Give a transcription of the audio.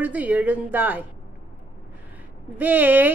எழுந்தாய். வே.